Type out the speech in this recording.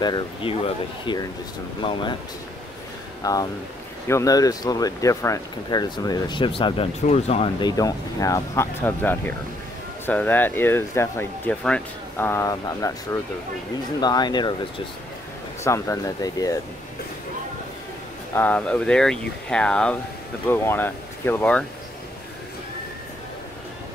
Better view of it here in just a moment. You'll notice a little bit different compared to some of the other ships I've done tours on. They don't have hot tubs out here. So that is definitely different. I'm not sure if there's a reason behind it or if it's just something that they did. Over there you have the Blue Iguana Tequila Bar.